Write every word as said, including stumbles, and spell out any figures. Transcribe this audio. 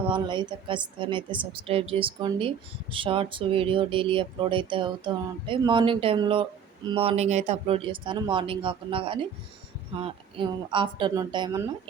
వాళ్ళు అయితే ఖచ్చితంగా అయితే సబ్స్క్రైబ్ చేసుకోండి. Shorts video daily upload అయితే అవుతూ ఉంటాయి. మార్నింగ్ టైంలో మార్నింగ్ అయితే అప్లోడ్ చేస్తాను. మార్నింగ్ కాకుండా కానీ ఆఫ్టర్నూన్ టైం అన్నా.